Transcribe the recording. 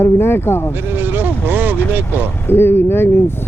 ವಿನಾಯಕ. ಓ ವಿನಾಯಕ್. ಏ ವಿನಾಯಕ್.